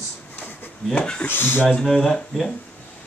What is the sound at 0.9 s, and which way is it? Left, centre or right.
Speech, left.